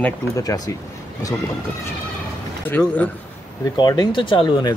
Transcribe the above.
Connect to the chassis. बस हो गया, बंद कर दीजिए। रुक, रिकॉर्डिंग तो चालू होने।